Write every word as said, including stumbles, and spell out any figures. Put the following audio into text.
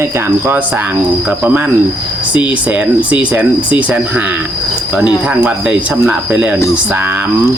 ในการก่อสร้างก็ประมาณสี่แสน สี่แสน สี่แสนห้าตอนนี้ทางวัดได้ชำระไปแล้วนี่สาม